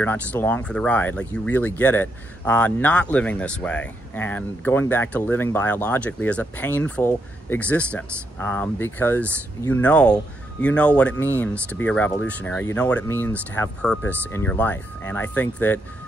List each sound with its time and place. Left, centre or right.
0.0 s speech: centre